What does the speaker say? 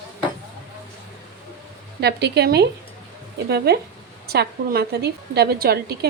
ডাবটিকে আমি এভাবে চাকুর মাথা দিয়ে ডাবের জলটিকে।